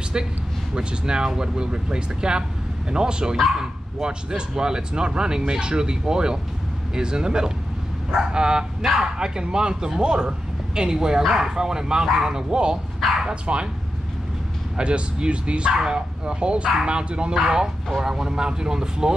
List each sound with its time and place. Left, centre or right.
0.1 s speech: right
14.8 s speech: right